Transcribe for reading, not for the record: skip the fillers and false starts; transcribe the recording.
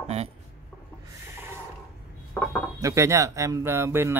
Đấy. Ok nhá, em bên.